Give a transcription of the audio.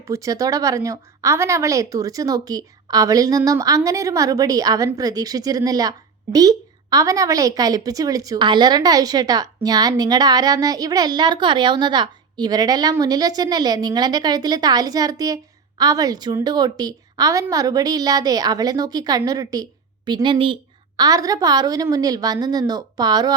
പുച്ഛത്തോടെ പറഞ്ഞു. അവൻ അവളെ തുറിച്ചു നോക്കി. അവളിൽ നിന്നും അങ്ങനെ ഒരു മറുപടി അവൻ പ്രതീക്ഷിച്ചിരുന്നില്ല. ഡി, അവൻ അവളെ കലിപ്പിച്ചു വിളിച്ചു. അലറണ്ട ആയുഷേട്ടാ, ഞാൻ നിങ്ങളുടെ ആരാന്ന് ഇവിടെ എല്ലാവർക്കും അറിയാവുന്നതാ. ഇവരുടെ എല്ലാം മുന്നിൽ വെച്ചെന്നല്ലേ നിങ്ങളെന്റെ കഴുത്തിൽ താലി ചാർത്തിയേ. അവൾ ചുണ്ടുകൊട്ടി. അവൻ മറുപടിയില്ലാതെ അവളെ നോക്കി കണ്ണുരുട്ടി. പിന്നെ നീ? ആർദ്ര പാറുവിന് മുന്നിൽ വന്നു നിന്നു. പാറു.